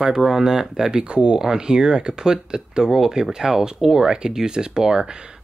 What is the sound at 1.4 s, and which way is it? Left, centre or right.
Speech, right.